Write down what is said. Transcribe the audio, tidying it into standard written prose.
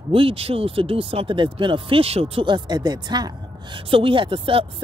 We choose to do something that's beneficial to us at that time. So we have to